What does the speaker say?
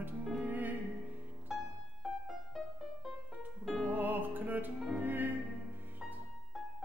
Nicht, trocknet nicht.